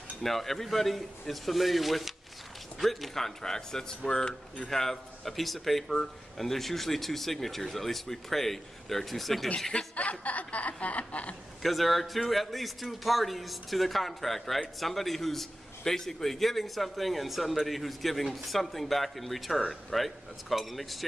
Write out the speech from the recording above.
Now, everybody is familiar with written contracts. That's where you have a piece of paper and there's usually two signatures. At least we pray there are two signatures. Because there are at least two parties to the contract, right? Somebody who's basically giving something and somebody who's giving something back in return, right? That's called an exchange.